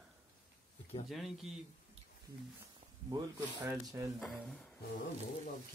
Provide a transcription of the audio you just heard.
क्या? जानी कि बोल को फैल शैल ना है। हाँ, बोल अब।